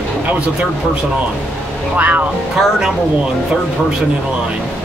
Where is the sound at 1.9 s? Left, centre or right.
Right.